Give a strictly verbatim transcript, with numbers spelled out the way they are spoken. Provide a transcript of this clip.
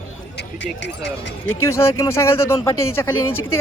तिचे एकवीस हजार. एकवीस हजार किंमत सांगायला तर दोन पाटी हिच्या खाली. याची किती?